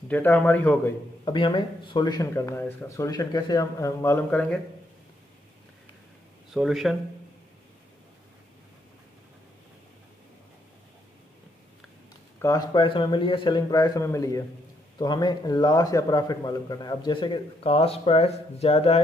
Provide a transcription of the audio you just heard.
Data हमारी हो गई। अभी हमें सॉल्यूशन करना है। इसका सॉल्यूशन कैसे हम मालूम करेंगे? Solution, cost price हमें मिली है, सेलिंग प्राइस हमें मिली है, तो हमें लॉस या प्रॉफिट मालूम करना है। अब जैसे कि कास्ट प्राइस ज़्यादा है।